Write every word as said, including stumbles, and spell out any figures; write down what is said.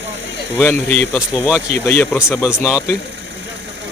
Венгрії та Словакії дає про себе знати.